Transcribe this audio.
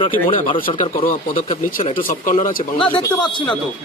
আপনার কি মনে হয় ভারত সরকার কোনো পদক্ষেপ নিচ্ছে না? একটু সফট কর্নার আছে বাংলাদেশের? না, দেখতে পাচ্ছি না তো।